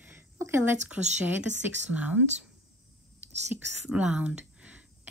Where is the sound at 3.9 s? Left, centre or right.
Centre.